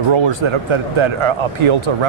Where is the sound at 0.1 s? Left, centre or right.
Right.